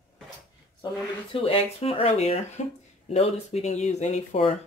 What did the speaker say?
So remember the 2 eggs from earlier. Notice we didn't use any for